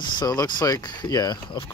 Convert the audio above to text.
So it looks like, yeah, of